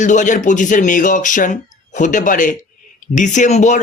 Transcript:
2025-এর mega auction হতে পারে December.